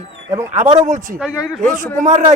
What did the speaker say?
এবং আবারও বলছি, এই সুকুমার রায়।